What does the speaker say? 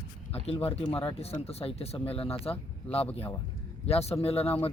अखिल भारतीय मराठी संत साहित्य संमेलनाचा लाभ घ्यावा. या संमेलनामध्ये.